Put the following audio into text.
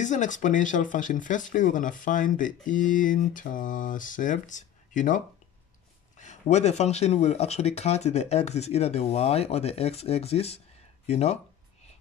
This is an exponential function. Firstly, we're going to find the intercept, you know, where the function will actually cut the axis, either the y or the x axis, you know.